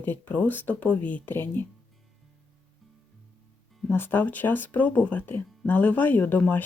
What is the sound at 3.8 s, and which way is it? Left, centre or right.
Speech, left.